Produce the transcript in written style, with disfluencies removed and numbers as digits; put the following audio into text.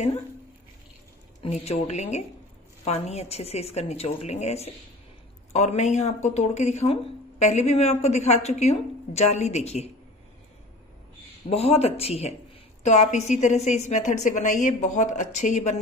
ना निचोड़ लेंगे, पानी अच्छे से इसका निचोड़ लेंगे ऐसे। और मैं यहाँ आपको तोड़ के दिखाऊं, पहले भी मैं आपको दिखा चुकी हूँ, जाली देखिए बहुत अच्छी है। तो आप इसी तरह से इस मेथड से बनाइए, बहुत अच्छे ही बनने।